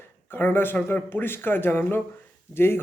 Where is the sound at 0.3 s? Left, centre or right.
Left.